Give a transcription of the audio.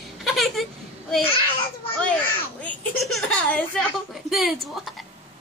Wait, wait, wait. So, there's what?